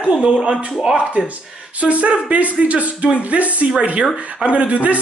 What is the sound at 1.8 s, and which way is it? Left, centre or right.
Speech, right.